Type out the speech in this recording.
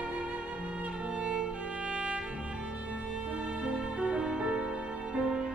(no speech)